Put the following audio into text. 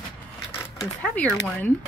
This heavier one